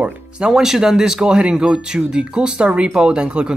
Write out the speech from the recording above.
So now once you've done this, go ahead and go to the Coolstar repo, then click on